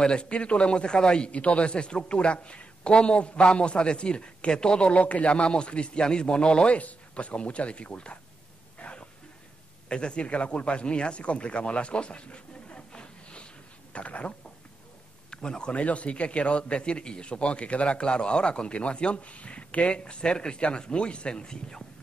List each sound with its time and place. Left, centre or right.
0.0 s a man's voice: left
6.8 s speech: left
8.7 s a sound: left
9.8 s speech: left
15.3 s a man's voice: centre